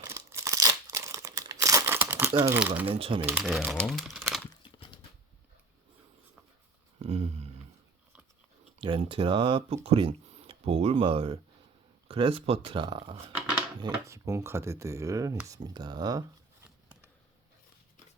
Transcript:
짜고가 맨 처음에 있네요. 렌트라, 푸크린, 보울마을, 크레스퍼트라 기본 카드들 있습니다.